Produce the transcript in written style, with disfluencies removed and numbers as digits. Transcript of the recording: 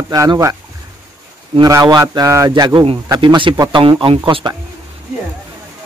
Anu Pak, ngerawat jagung, tapi masih potong ongkos Pak. Iya.